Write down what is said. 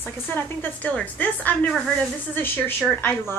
Like I said, I think that's Dillard's. This I've never heard of. This is a sheer shirt. I love.